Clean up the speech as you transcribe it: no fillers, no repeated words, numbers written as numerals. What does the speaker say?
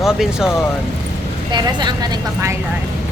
Robinson. Pero saan ka nagpa-parlor?